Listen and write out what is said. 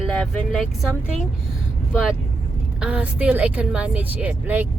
11, like something, but still I can manage it. Like.